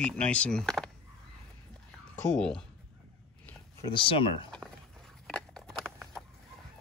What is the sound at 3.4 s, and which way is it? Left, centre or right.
Speech, centre.